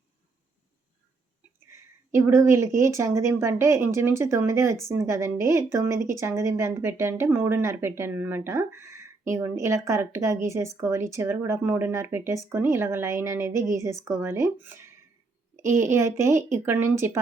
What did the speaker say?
ఇప్పుడు వీళ్ళకి చంకదింపు అంటే ఇంచుమించు 9 వచ్చింది కదండి. 9కి చంకదింపు ఎంత పెట్టానంటే 3.5 పెట్టాను అనమాట. ఇదిగోండి ఇలా కరెక్ట్గా గీసేసుకోవాలి. చివరి కూడా ఒక 3.5 పెట్టేసుకొని ఇలాగ లైన్ అనేది గీసేసుకోవాలి. అయితే ఇక్కడ నుంచి.